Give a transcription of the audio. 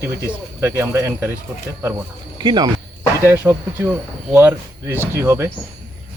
Activities, ওটাকে আমরা encourage করতে পারবো না। কি নাম? এটা সব কিছু ওয়ার রেজিস্ট্রি হবে।